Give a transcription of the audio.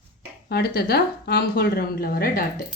அடுத்ததாக ஆம்ஹோல் ரவுண்டில் வர டாட்டு.